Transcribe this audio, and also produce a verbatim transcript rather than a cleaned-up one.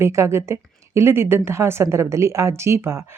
ಬೇಕಾಗುತ್ತೆ. ಇಲ್ಲದಿದ್ದಂತಹ ಸಂದರ್ಭದಲ್ಲಿ ಆ ಜೀವ.